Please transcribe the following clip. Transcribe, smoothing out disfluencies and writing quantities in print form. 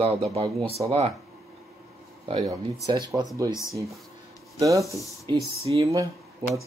Da bagunça lá. Tá aí, ó, 27425. Tanto em cima quanto